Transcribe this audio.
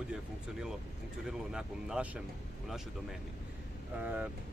Je funkcioniralo u nekakvom našoj domeni.